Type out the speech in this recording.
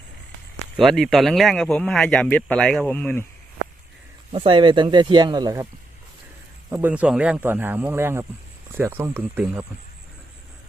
สวัสดีตอนแรงๆครับผมมาหายามเบ็ดปลาไหลครับผมมือนี่ มาใส่ไปตั้งแต่เที่ยงแล้วเหรอครับ มาเบิ่งส่วงแรงตอนหาโมงแรงครับ เสือกส่งตึงๆครับ